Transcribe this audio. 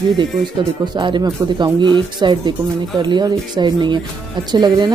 ये देखो इसका, देखो सारे मैं आपको दिखाऊंगी। एक साइड देखो मैंने कर लिया और एक साइड नहीं है। अच्छे लग रहे हैं ना।